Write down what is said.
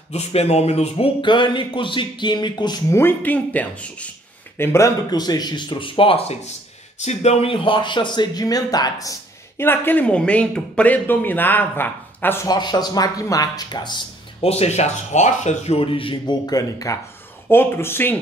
Dos fenômenos vulcânicos e químicos muito intensos. Lembrando que os registros fósseis se dão em rochas sedimentares e naquele momento predominava as rochas magmáticas, ou seja, as rochas de origem vulcânica. Outro sim,